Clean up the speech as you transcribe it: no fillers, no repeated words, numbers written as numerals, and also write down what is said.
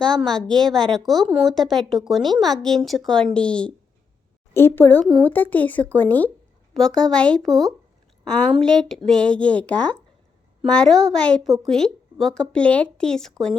మగ్గే వరకు మూత పెట్టుకుని మగ్గించుకోండి. ఇప్పుడు మూత తీసుకొని ఒకవైపు ఆమ్లెట్ వేగాక మరోవైపుకి ఒక ప్లేట్ తీసుకొని.